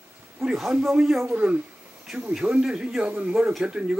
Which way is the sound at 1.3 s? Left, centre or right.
Centre.